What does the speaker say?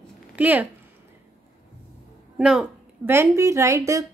Clear? Now, when we write the